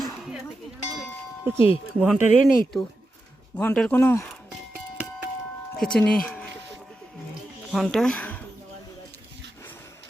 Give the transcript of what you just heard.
কি ঘন্টার এ নেই তো, ঘন্টার কোনো কিছু নেই ঘন্টা।